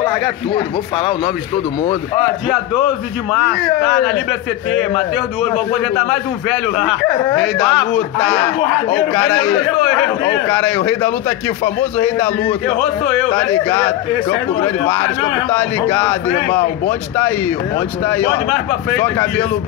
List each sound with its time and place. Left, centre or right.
4.0 s a man's voice: centre
17.7 s speech: centre